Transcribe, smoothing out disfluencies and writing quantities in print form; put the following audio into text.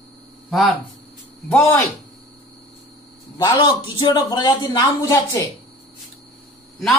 Verb. বয়, বালক, কিছু একটা প্রজাতির নাম বুঝাচ্ছে, নাম।